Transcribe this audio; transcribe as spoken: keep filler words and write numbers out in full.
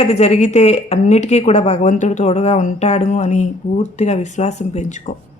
అది జరిగితే అన్నిటికీ కూడా భగవంతుడు తోడుగా ఉంటాడు అని పూర్తిగా విశ్వాసం పెంచుకో.